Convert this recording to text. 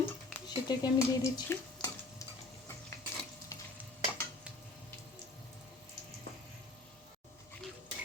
সেটাকে আমি দিয়ে দিচ্ছি।